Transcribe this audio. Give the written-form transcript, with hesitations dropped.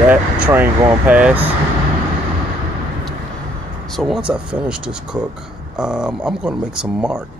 That train going past. So once I finish this cook, I'm going to make some mark.